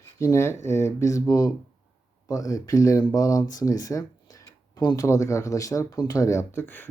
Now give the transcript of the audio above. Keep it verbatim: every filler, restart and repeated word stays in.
Yine e, biz bu pillerin bağlantısını ise puntoladık arkadaşlar. Puntayla yaptık.